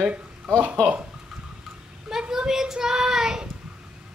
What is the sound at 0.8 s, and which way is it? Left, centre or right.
Speech, left.